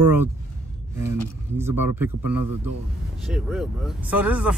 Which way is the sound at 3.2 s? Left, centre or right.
Centre.